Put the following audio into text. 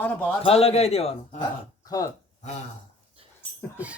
ખ લગાવી દેવાનો. ખ. હા.